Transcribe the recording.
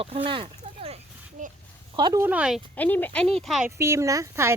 ข้างหน้า ขอดูหน่อย ไอ้นี่ถ่ายฟิล์มนะถ่าย